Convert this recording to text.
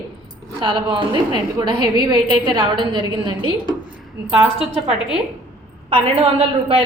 చాలా బాగుంది. ఫ్రంట్ కూడా హెవీ వెయిట్ అయితే రావడం జరిగిందండి. కాస్ట్ వచ్చేప్పటికి 1200 రూపాయలు.